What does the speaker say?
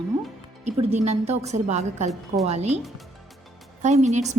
ఇప్పుడు దీన్నంతా ఒకసారి బాగా కలుపుకోవాలి. 5 మినిట్స్.